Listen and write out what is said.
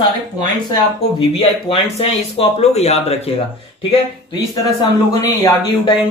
सारे पॉइंट्स है आपको, वीवीआई पॉइंट्स हैं, इसको आप लोग याद रखिएगा, ठीक है। तो इस तरह से हम लोगों ने यागी उडा।